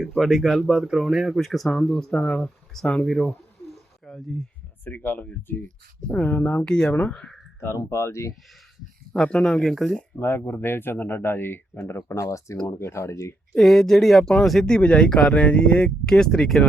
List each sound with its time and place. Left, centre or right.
0.0 s speech: centre
1.4 s speech: centre
4.9 s speech: left
6.6 s speech: centre
7.8 s speech: left
9.1 s speech: centre
9.4 s speech: centre
10.2 s speech: left
12.1 s speech: left
13.5 s speech: centre
14.7 s speech: centre